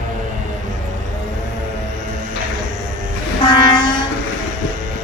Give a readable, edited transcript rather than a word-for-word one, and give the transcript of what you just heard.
(no speech)